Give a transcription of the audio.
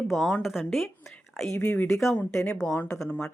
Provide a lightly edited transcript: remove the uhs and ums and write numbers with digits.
బాగుంటుందండి. ఇవి విడిగా ఉంటేనే బాగుంటుంది అనమాట.